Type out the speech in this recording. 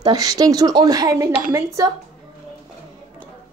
Das stinkt schon unheimlich nach Minze.